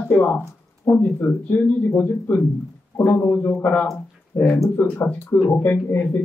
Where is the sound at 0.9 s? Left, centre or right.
Centre.